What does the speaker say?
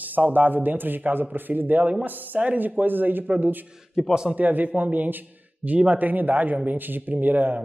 Saudável dentro de casa para o filho dela e uma série de coisas aí de produtos que possam ter a ver com o ambiente de maternidade, o ambiente de primeira